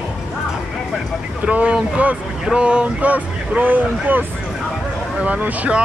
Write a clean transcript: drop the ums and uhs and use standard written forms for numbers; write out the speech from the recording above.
Troncos, troncos, troncos. Ahí van los